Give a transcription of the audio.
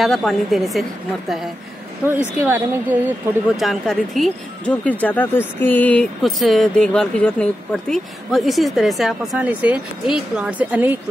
ज़्यादा पानी देने से मरता है। तो इसके बारे में जो ये थोड़ी बहुत जानकारी थी, जो कि ज़्यादा तो इसकी कुछ देखभाल की जरूरत नहीं पड़ती। और इसी तरह से आप आसानी से एक प्लांट से अनेक।